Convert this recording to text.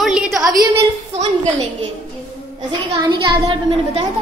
लिए तो अभी हम मेरे फोन कर लेंगे, जैसे कि कहानी के आधार पर मैंने बताया था।